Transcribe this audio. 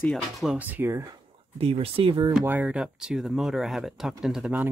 See up close here, the receiver wired up to the motor. I have it tucked into the mounting.